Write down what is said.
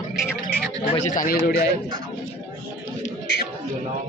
खूप अशी चांगली जोडी आहे.